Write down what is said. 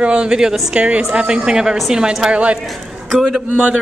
On video, the scariest effing thing I've ever seen in my entire life. Good mother.